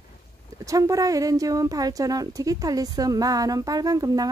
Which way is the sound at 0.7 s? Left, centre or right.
Right.